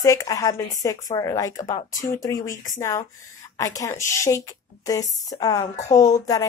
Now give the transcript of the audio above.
Sick. I have been sick for like about 2-3 weeks now. I can't shake this cold that I